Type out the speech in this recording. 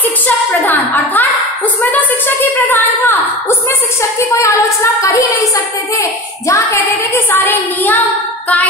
शिक्षक प्रधान, अर्थात उसमें तो शिक्षक ही प्रधान था, उसमें शिक्षक की कोई आलोचना कर ही नहीं सकते थे। जहां कहते थे कि सारे नियम कायदे।